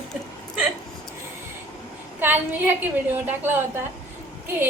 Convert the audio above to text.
काल मी एक व्हिडिओ टाकला होता की.